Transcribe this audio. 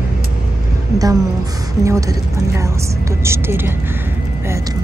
Домов. Мне вот этот понравился. Тут 4 bedroom.